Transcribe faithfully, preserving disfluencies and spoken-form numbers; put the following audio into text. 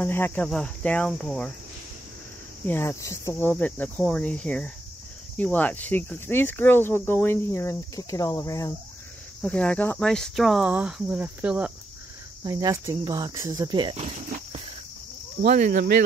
One heck of a downpour. Yeah, it's just a little bit in the corner here. You watch. These girls will go in here and kick it all around. Okay, I got my straw. I'm gonna fill up my nesting boxes a bit. One in the middle.